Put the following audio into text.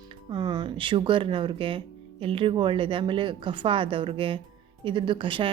ಶುಗರ್ನವ್ರಿಗೆ ಎಲ್ರಿಗೂ ಒಳ್ಳೆಯದು. ಆಮೇಲೆ ಕಫ ಆದವ್ರಿಗೆ ಇದ್ರದ್ದು ಕಷಾಯ.